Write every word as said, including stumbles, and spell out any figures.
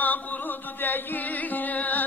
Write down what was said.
Kurudu değil.